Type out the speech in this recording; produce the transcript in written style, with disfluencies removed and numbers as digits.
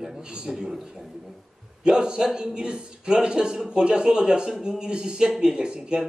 Hissediyorum kendimi. Ya sen İngiliz kraliçesinin kocası olacaksın, İngiliz hissetmeyeceksin kendini.